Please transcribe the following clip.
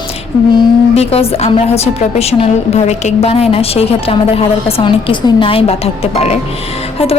Because আমরা হচ্ছে প্রফেশনালভাবে cake বানাই না, সেই ক্ষেত্রে আমাদের হাতের কাছে অনেক কিছুই নাই বা থাকতে পারে হয়তো।